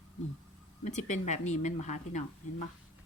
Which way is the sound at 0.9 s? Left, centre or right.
Left.